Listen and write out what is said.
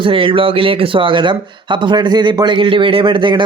Rail ബ്ലോഗിലേക്ക് സ്വാഗതം. അപ്പോൾ friends, ഇതിപ്പോൾ ഇങ്ങനെ വീഡിയോ എടുത്തേക്കുന്ന.